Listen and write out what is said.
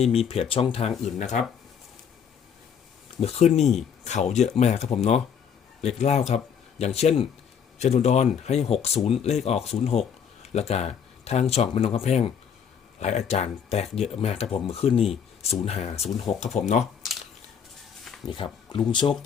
มีเพจช่องทางอื่นนะครับ เมื่อคืนนี้เขาเยอะมากครับผมเนาะ เลขเล่าครับ อย่างเช่นเชนอุดรให้ 60 เลขออก 06 แล้วก็ทางช่องมันนองกำแพง หลายอาจารย์แตกเยอะมากครับผมเมื่อคืนนี้05 06 ครับผมเนาะ นี่ครับลุงโชค